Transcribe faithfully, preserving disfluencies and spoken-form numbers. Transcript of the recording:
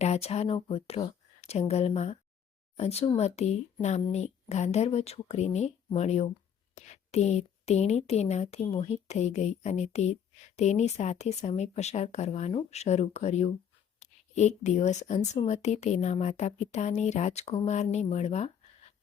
રાજાનો પુત્ર જંગલમાં અંશુમતી નામની ગાંધર્વ છોકરીને મળ્યો. તે તેણી તેનાથી મોહિત થઈ ગઈ અને તે તેની સાથે સમય પસાર કરવાનું શરૂ કર્યું. એક દિવસ અંશુમતી તેના માતા પિતાને રાજકુમારને મળવા.